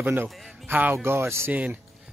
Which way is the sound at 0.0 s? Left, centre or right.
Right.